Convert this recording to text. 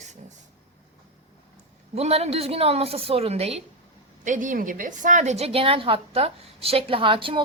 Bunların düzgün olması sorun değil. Dediğim gibi sadece genel hatta şekle hakim.